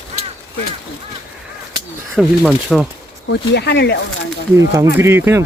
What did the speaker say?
참 일 많죠. 그 뒤에 하늘에 올라가는 거. 이 강길이 그냥.